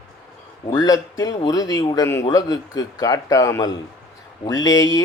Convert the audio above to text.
உள்ளத்தில் உறுதியுடன் உலகுக்கு காட்டாமல் உள்ளேயே.